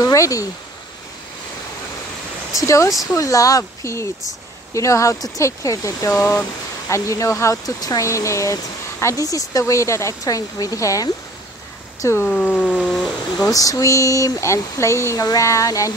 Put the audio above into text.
Ready. To those who love pets, you know how to take care of the dog and you know how to train it. And this is the way that I trained with him to go swim and playing around. And